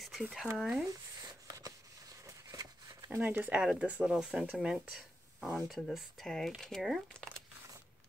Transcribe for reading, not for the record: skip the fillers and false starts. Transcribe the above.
Two tags. And I just added this little sentiment onto this tag here.